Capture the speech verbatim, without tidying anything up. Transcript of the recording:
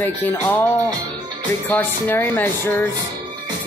Taking all precautionary measures.